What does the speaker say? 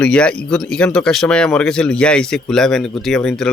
লইয়া ইখান তো কাস্টমার মোর গেছে লইয়া আইছে খোলা ফ্যান, গতিকে আপনাইন্তরে।